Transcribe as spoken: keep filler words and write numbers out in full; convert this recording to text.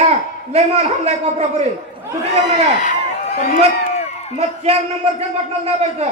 लय माल हमलाय कोपरापर्यंत, कुठे जाऊ नका. पण मत मत चार नंबरच्याच बटनाला दाबायचं.